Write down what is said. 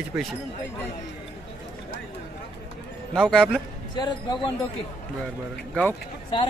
पैसे. नाव काय आपलं? शरद भगवान डोके. बरं बरं. गाव? सारा.